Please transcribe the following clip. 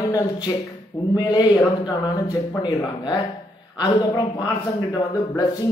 Final check, உண்மையிலே இறந்துட்டானான்னு check பண்ணிடுறாங்க. அதுக்கப்புறம் பார்சன் கிட்ட வந்து பிளஸ்ஸிங்.